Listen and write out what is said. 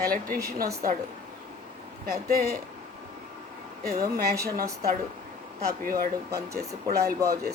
Electrician వస్తాడు, లేకపోతే ఏదో మేషన్ వస్తాడు, తాపీవాడు పనిచేసి కుళాయిలు బాగు చేసి.